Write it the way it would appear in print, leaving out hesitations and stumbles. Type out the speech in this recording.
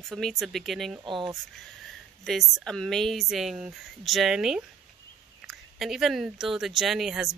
For me, it's the beginning of this amazing journey. And even though the journey has